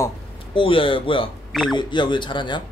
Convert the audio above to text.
오, 야, 뭐야. 얘 왜 잘하냐?